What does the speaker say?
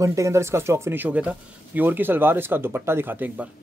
घंटे के अंदर इसका स्टॉक फिनिश हो गया था। प्योर की सलवार, इसका दुपट्टा दिखाते हैं एक बार।